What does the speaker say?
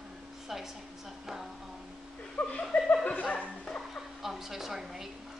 30 seconds left now. I'm so sorry, mate.